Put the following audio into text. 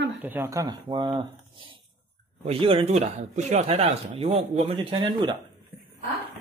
对，想看看我一个人住的，不需要太大的行，因为我们是天天住的。啊？